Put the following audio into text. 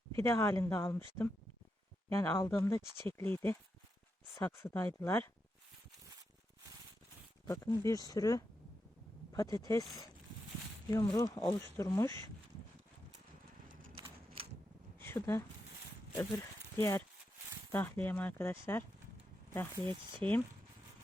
Fide halinde almıştım. Yani aldığımda çiçekliydi. Saksıdaydılar. Bakın bir sürü patates yumru oluşturmuş. Şu da öbür diğer dahliyem arkadaşlar. Dahliye çiçeğim.